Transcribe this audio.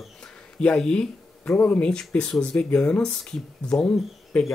E aí, provavelmente, pessoas veganas que vão pegar.